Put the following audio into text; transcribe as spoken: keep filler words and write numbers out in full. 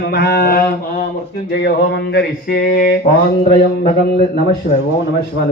నమః. మృత్యుంజయ హోమం కరిష్యే. ఓం త్రయంబకం నమః శివాయ. ఓం నమః శివాయ.